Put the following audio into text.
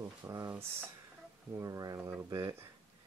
Let's move around a little bit.